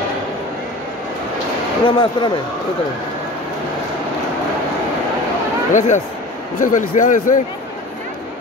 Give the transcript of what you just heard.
Una más, espérame, permítame. Gracias. Muchas felicidades, ¿eh?